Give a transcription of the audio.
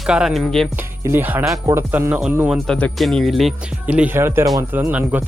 ನಿಮಗೆ ಇಲ್ಲಿ ಹಣ ಕೊಡುತ್ತನ್ನೋ ಅನ್ನುವಂಥದ್ದಕ್ಕೆ ನೀವು ಇಲ್ಲಿ ಹೇಳ್ತಿರುವಂಥದ್ದನ್ನು ನನಗೆ.